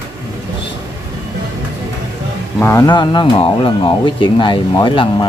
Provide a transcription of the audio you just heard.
Mà nó ngộ là ngộ cái chuyện này, mỗi lần mà.